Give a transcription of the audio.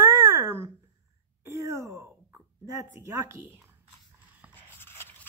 Ew, that's yucky.